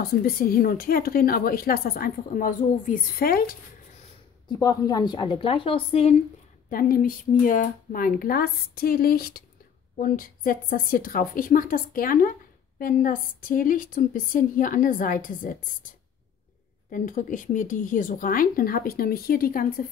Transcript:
Noch so ein bisschen hin und her drehen, aber ich lasse das einfach immer so, wie es fällt. Die brauchen ja nicht alle gleich aussehen. Dann nehme ich mir mein Glas-Teelicht und setze das hier drauf. Ich mache das gerne, wenn das Teelicht so ein bisschen hier an der Seite sitzt. Dann drücke ich mir die hier so rein. Dann habe ich nämlich hier die ganze